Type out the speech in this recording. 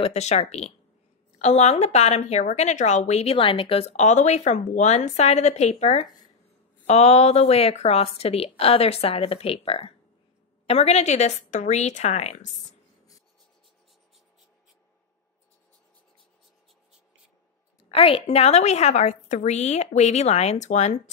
With a Sharpie. Along the bottom here, we're going to draw a wavy line that goes all the way from one side of the paper all the way across to the other side of the paper. And we're going to do this 3 times. All right, now that we have our 3 wavy lines, 1,